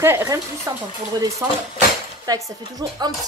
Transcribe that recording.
Rien de plus simple, hein, pour le redescendre. Tac, ça fait toujours un petit